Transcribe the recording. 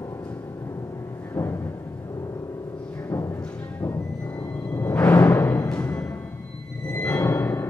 (no speech)